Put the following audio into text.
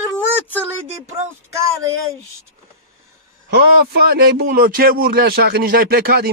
Mâțule de prost care ești! Ha, fă, nebună, ce urli așa, că nici n-ai plecat din